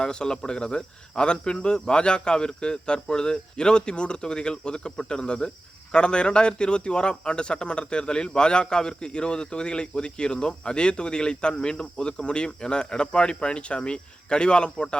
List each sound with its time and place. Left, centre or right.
0.0 s a man's voice: centre